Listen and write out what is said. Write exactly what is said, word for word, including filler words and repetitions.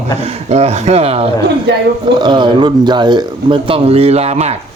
เออ รุ่นใหญ่กว่าปู เออรุ่นใหญ่ไม่ต้องลีลามาก